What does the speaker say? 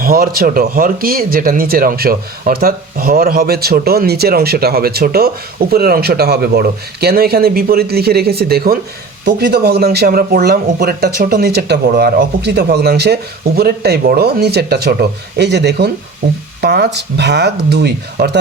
হর ছোট, হর কি? যেটা নিচের অংশ, অর্থাৎ হর হবে ছোট, নিচের অংশটা হবে ছোট, উপরের অংশটা হবে বড়। কেন এখানে বিপরীত লিখে রেখেছি দেখুন, প্রকৃত ভগ্নাংশে আমরা পড়লাম উপরেরটা ছোট নিচেরটা বড়, আর অপকৃত ভগ্নাংশে উপরেরটাই বড় নিচেরটা ছোট। এই যে দেখুন 5 ভাগ 2, অর্থাৎ।